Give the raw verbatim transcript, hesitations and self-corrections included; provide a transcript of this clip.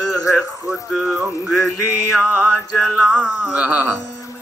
है खुद उंगलियां जलाने।